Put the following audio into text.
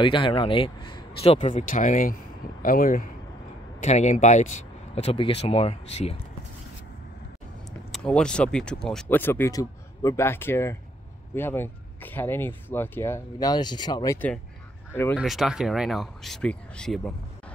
We got here around 8. Still perfect timing. And we're kind of getting bites. Let's hope we get some more. See ya. Oh, what's up, YouTube? Oh, what's up, YouTube? We're back here. We haven't had any luck yet. Now there's a trout right there. And they're stocking it right now. Speak. See ya, bro.